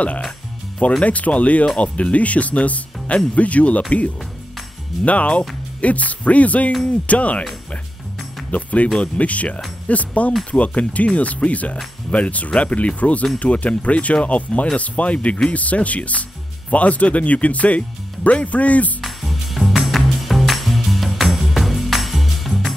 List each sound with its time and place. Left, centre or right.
1.0 s speech: left
5.0 s speech: left
8.5 s speech: left
18.9 s music: centre